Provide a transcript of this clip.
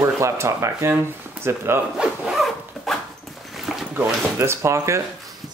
Work laptop back in, zip it up, go into this pocket.